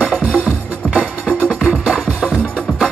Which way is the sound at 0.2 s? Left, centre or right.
Right.